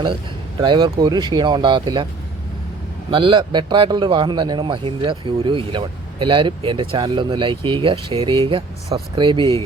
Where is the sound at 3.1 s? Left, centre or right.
Right.